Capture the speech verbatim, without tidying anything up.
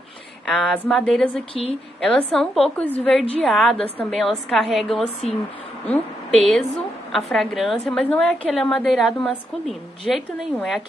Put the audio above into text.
As madeiras aqui, elas são um pouco esverdeadas também, elas carregam, assim, um peso, a fragrância, mas não é aquele amadeirado masculino, de jeito nenhum, é aquele